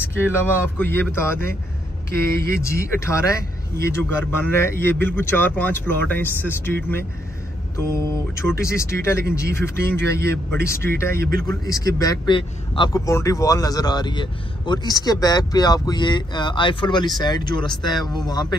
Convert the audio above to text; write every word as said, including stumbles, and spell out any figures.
इसके अलावा आपको ये बता दें कि ये जी अठारह है, ये जो घर बन रहा है ये बिल्कुल चार पांच प्लॉट हैं इस स्ट्रीट में, तो छोटी सी स्ट्रीट है, लेकिन जी फिफ्टीन जो है ये बड़ी स्ट्रीट है। ये बिल्कुल इसके बैक पे आपको बाउंड्री वॉल नज़र आ रही है और इसके बैक पे आपको ये आईफल वाली साइड जो रास्ता है वो वहाँ पे।